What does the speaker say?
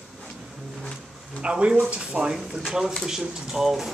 And we want to find the coefficient of